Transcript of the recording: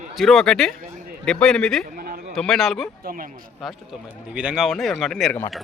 01 78 94 93. Last 93. ఈ విధంగా ఉన్నాయి. ఎవరికంటే నేరుగా మాట్లాడు.